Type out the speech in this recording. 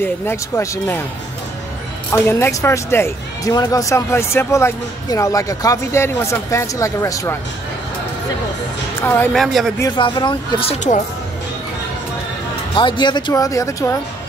Next question, ma'am. On your next first date, do you want to go someplace simple, like, you know, like a coffee date? Or you want something fancy like a restaurant? Simple. All right, ma'am, you have a beautiful outfit on. Give us a twirl. All right, the other twirl, the other twirl.